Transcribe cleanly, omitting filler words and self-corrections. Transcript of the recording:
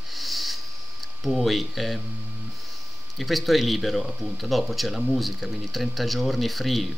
Poi, e questo è libero appunto, dopo c'è la musica, quindi 30 giorni free.